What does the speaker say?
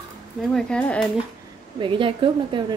Máy quay khá là êm nha. Vì cái dây cước nó kêu.